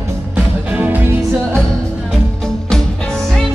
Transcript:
No reason.